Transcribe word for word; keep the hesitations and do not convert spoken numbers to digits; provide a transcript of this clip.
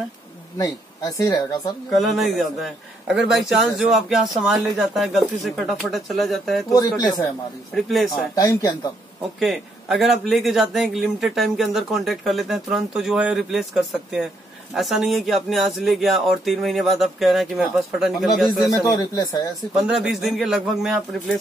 नहीं, ऐसे ही रहेगा सर, ये बिल्कुल कलर नहीं ऐसे जाता है। अगर बाई चांस जो ठीक जैसे आपके यहाँ सामान ले जाता है, गलती से कटा फटा चला जाता है, तो उसका क्या वो रिप्लेस है हमारी सर। हाँ, रिप्लेस है? टाइम के अंदर। ओके, अगर आप लेके जाते हैं लिमिटेड टाइम के अंदर कांटेक्ट कर लेते हैं तुरंत, तो जो है रिप्लेस कर सकते हैं। ऐसा नहीं है कि आपने आज ले गया और तीन महीने बाद आप कह रहे हैं कि मेरे हाँ, पास फटा निकल गया, तो पंद्रह बीस दिन में तो ऐसा नहीं। रिप्लेस है, ऐसी कोई दिक्कत नहीं। पंद्रह बीस दिन के लगभग में आप रिप्लेस।